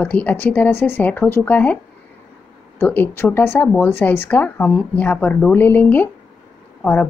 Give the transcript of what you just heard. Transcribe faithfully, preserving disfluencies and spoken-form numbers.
बहुत ही अच्छी तरह से सेट हो चुका है। तो एक छोटा सा बॉल साइज़ का हम यहाँ पर डो ले लेंगे और अब।